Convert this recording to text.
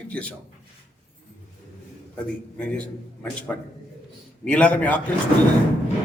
చేసాం. అది మేము చేసిన మంచి పని. మీలాగా మేము ఆక్రమించుకోలేదు.